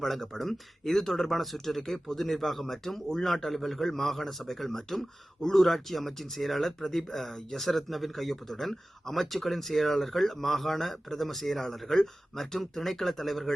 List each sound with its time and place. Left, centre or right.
0.3 s a man's voice: centre